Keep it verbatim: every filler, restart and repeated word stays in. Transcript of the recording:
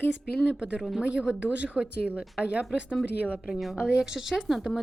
Такий спільний подарунок. Ми його дуже хотіли, а я просто мріяла про нього. Але якщо чесно, то ми